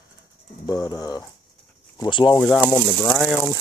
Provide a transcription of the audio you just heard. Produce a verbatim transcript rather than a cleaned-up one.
But uh, as long as I'm on the ground,